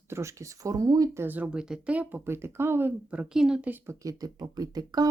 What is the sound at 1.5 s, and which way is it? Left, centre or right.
Speech, centre.